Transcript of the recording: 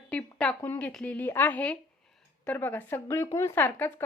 टीप टाकून घेतलेली आहे. तर बघा, सगळीकडून सारखाच.